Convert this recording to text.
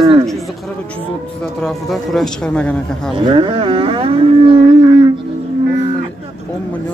340-330 atrofida kurash chiqarmagan ekan hali. 10 million.